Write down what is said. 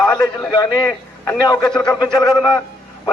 కాలేజీలు కానీ అన్ని అవకాశాలు కల్పించాలి కదన్నా.